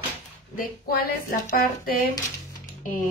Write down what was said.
de cuál es la parte.